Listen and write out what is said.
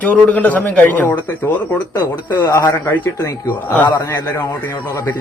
ചോറ് കൊടുക്കേണ്ട സമയം കഴിഞ്ഞു. ചോറ് കൊടുത്ത് ആഹാരം കഴിച്ചിട്ട് നിൽക്കുക. അതാ പറഞ്ഞ എല്ലാവരും അങ്ങോട്ടും ഇങ്ങോട്ടും ഒക്കെ.